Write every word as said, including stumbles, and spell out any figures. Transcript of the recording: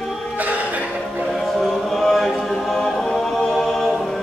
There's a light in the hallway.